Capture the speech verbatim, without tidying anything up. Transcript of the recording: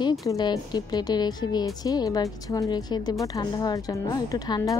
তুলে একটি প্লেটে রেখে দিয়েছি। এবার কিছুক্ষণ রেখে দেবো ঠান্ডা হওয়ার জন্য। একটু ঠান্ডা।